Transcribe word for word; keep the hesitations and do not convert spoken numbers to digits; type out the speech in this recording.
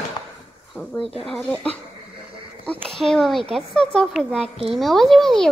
Hopefully I have it. Okay, well, I guess that's all for that game. It wasn't really a